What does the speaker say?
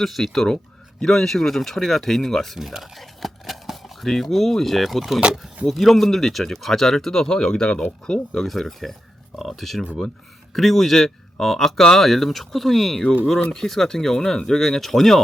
수 있도록 이런 식으로 좀 처리가 돼 있는 것 같습니다. 그리고 이제 보통 이제 뭐 이런 분들도 있죠. 이제 과자를 뜯어서 여기다가 넣고 여기서 이렇게 드시는 부분. 그리고 이제 아까 예를 들면 초코송이 요런 케이스 같은 경우는 여기가 그냥 전혀